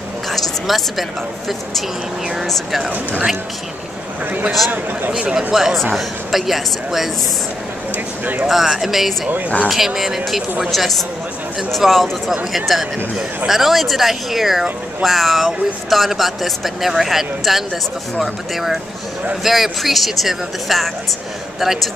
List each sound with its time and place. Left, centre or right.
0.3 s a sound: centre
2.4 s speech: centre
2.9 s speech: right
4.5 s speech: centre
5.2 s speech: right
5.5 s speech: centre
7.9 s a sound: right
8.5 s speech: centre